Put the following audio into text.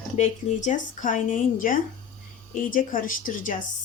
Bekleyeceğiz. Kaynayınca iyice karıştıracağız.